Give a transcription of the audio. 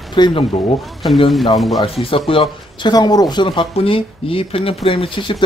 프레임 정도 평균 나오는 걸 알 수 있었고요. 최상업으로 옵션을 바꾸니 이 평균 프레임이 70대.